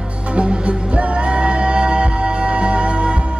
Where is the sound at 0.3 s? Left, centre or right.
Right.